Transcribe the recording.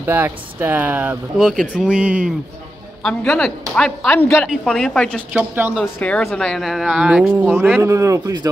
Backstab. Look, it's lean. I'm going to be funny if I just jumped down those stairs and I exploded. No, no, no, no, no, please don't.